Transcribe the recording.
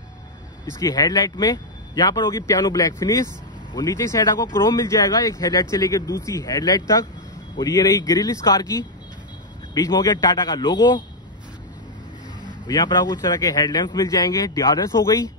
इसकी हेडलाइट में। यहाँ पर होगी piano black finish और नीचे साइड आपको क्रोम मिल जाएगा एक हेडलाइट से लेकर दूसरी हेडलाइट तक। और ये रही ग्रिल इस कार की, बीच में हो गया टाटा का लोगो। और यहाँ पर आपको इस तरह के हेडलैम्प्स मिल जाएंगे, DRS हो गई।